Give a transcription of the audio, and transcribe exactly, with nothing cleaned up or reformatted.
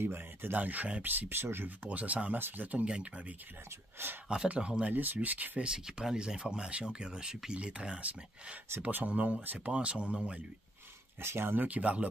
Ben, était dans le champ, puis ci, puis ça, j'ai vu passer ça en masse. Vous êtes une gang qui m'avait écrit là-dessus. En fait, le journaliste, lui, ce qu'il fait, c'est qu'il prend les informations qu'il a reçues, puis il les transmet. C'est pas son nom, c'est pas en son nom à lui. Est-ce qu'il y en a qui varlent?